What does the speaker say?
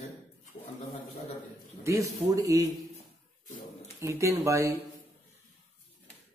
उसको अंदर ना घुसा करके। This food is eaten by.